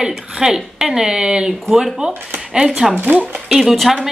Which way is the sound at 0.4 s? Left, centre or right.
Centre.